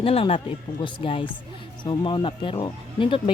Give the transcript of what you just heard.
Na lang nato ipugos, guys. So mao na, pero nindot ba.